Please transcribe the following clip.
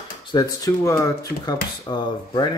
So that's two cups of bread.